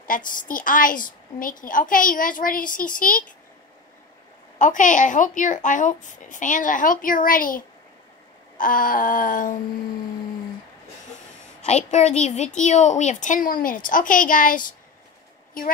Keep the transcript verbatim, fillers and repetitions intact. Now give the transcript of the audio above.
That's the eyes making. Okay, you guys ready to see Seek? Okay, I hope you're, I hope, fans, I hope you're ready. Um, hyper the video. We have ten more minutes. Okay, guys. You ready?